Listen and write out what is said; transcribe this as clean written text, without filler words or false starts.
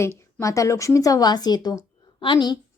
माता लक्ष्मीचा वास येतो आणि.